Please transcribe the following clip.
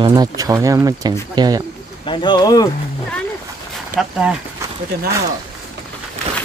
Nó chó nha mà chẳng tiêu vậy. Lên thôi. Thắt ra. Có chân nào.